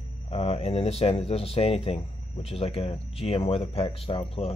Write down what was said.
And then this end, it doesn't say anything, which is like a GM WeatherPak style plug.